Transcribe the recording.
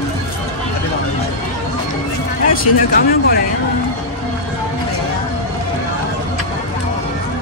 船係咁樣過嚟啊嘛。